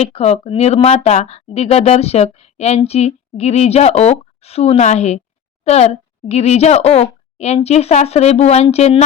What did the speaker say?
लेखक, निर्माता, दिग्दर्शक यांची गिरिजा ओक सून आहे. तर गिरिजा ओक यांचे सासरेबुवांचे.